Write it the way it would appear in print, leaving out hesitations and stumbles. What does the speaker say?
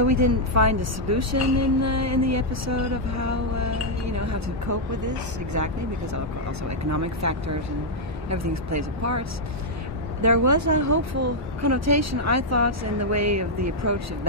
We didn't find a solution in the episode of how to cope with this exactly, because also economic factors and everything plays a part. There was a hopeful connotation, I thought, in the way of the approach of